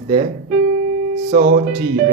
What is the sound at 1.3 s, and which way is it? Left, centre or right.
Speech, right.